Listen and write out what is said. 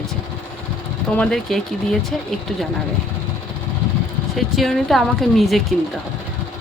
তোমাদের কে কী দিয়েছে একটু জানাবে। সেই চিরুনিটা আমাকে নিজে কিনতে হবে।